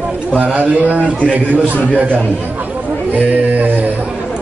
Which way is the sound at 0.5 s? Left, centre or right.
Right.